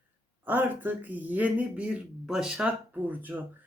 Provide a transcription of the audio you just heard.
Artık yeni bir Başak Burcu.